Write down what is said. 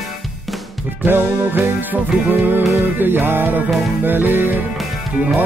Vertel nog eens van vroeger, de jaren van weleer. Toen